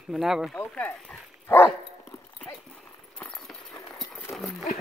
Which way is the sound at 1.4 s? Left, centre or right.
Left.